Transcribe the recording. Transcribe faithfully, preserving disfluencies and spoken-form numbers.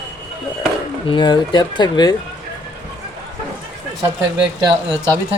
Tap থাকবে, সাথে থাকবে একটা চাবি থাকবে।